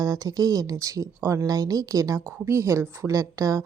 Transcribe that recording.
থেকেই এনেছি। অনলাইনেই কেনা খুবই হেল্পফুল একটা।